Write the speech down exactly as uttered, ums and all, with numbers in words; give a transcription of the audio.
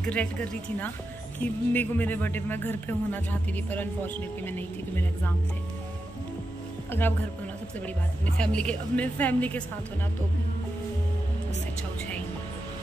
Regret कर रही थी ना कि मेरे को मेरे बर्थडे पे मैं घर पे होना चाहती थी, पर अनफॉर्चुनेटली मैं नहीं थी क्योंकि मेरे एग्ज़ाम थे। अगर आप घर पे होना सबसे बड़ी बात, अपने फैमिली के अपने फैमिली के साथ होना तो उससे अच्छा कुछ है ही नहीं।